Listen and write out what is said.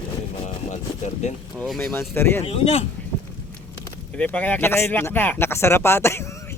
May mga monster din. Oo, may monster yan. Ayaw niya. Hindi pa kaya kinailak na. Nakasara pa tayo.